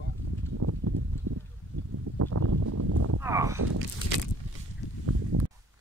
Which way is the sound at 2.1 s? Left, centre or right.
Right.